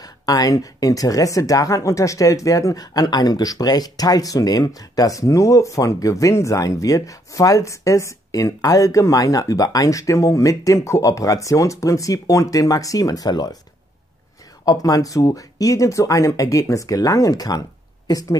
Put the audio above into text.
Ein Interesse daran unterstellt werden, an einem Gespräch teilzunehmen, das nur von Gewinn sein wird, falls es in allgemeiner Übereinstimmung mit dem Kooperationsprinzip und den Maximen verläuft. Ob man zu irgend so einem Ergebnis gelangen kann, ist mir